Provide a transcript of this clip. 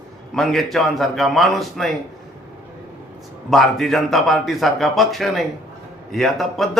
मंगेश चव्हाणसारखा माणूस नाही, भारतीय जनता पार्टीसारखा पक्ष नाही. ही आता पद्धत.